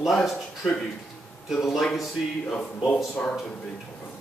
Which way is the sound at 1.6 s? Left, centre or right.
Centre.